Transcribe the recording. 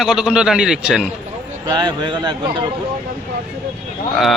কতক্ষণ ধরে দাঁড়িয়ে দেখছেন? প্রায় হয়ে গেল 1 ঘন্টার উপর।